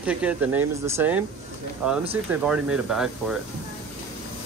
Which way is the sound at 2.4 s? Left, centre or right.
Centre.